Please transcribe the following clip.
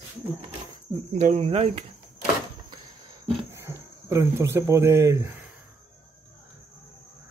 Dar un like para entonces poder.